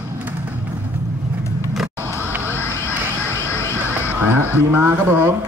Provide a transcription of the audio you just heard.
ไปฮะทีมาครับผม